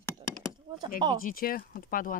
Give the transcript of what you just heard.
Jak widzicie, odpadła.